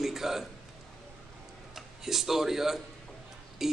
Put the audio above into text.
Historia.